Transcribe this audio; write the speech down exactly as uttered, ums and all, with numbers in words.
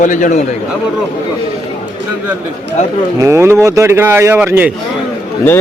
മൂന്ന് പോത്ത് മേടിക്കണ ആയാ പറഞ്ഞേ.